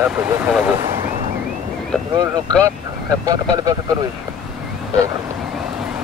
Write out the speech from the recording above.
Peguei no Gol. Cruz o campo, reporta para a liberação Peruíbe.